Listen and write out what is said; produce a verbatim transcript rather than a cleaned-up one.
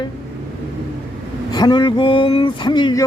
하늘궁 삼일절.